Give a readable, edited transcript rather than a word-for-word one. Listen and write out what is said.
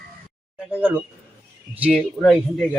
দেখা গেল যে ওরা এখান থেকে।